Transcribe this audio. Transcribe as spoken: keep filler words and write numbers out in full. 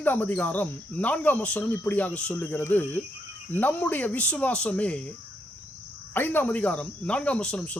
ஐந்தாம் அதிகாரம் நான்காம் வசனம் இப்படியாக சொல்லுகிறது. நம்முடைய விசுவாசமே, ஐந்தாம் அதிகாரம் நான்காம் வசனம்.